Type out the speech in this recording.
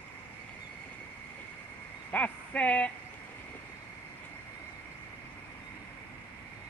達成。